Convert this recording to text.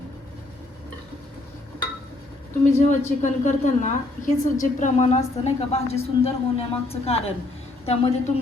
तुम्ही जेव्हा चिकन करताना हेच जे प्रमाण असतं नाही का, भाजी सुंदर होण्यामागचं कारण, त्यामध्ये तुम्ही.